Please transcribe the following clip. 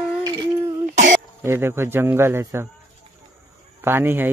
ये देखो जंगल है सब, पानी है।